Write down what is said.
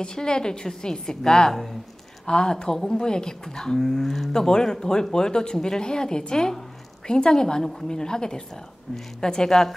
신뢰를 줄 수 있을까? 네. 아, 더 공부해야겠구나. 또 뭘 더 준비를 해야 되지? 굉장히 많은 고민을 하게 됐어요. 그러니까 제가.